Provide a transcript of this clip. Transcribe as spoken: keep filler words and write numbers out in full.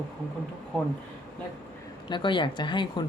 ของคนทุกคน และ และก็อยากจะให้คน